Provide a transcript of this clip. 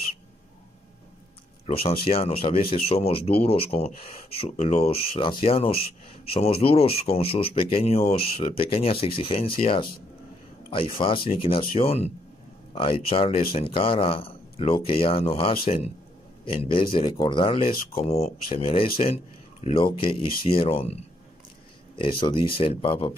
Los ancianos a veces somos duros con los ancianos, somos duros con sus pequeñas exigencias. Hay fácil inclinación a echarles en cara lo que ya no hacen, en vez de recordarles cómo se merecen lo que hicieron. Eso dice el Papa.